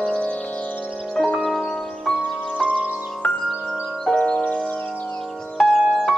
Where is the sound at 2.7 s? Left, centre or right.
Right.